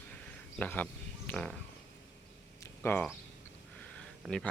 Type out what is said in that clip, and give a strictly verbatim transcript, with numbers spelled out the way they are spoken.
นะครับอ่า ก็ อันนี้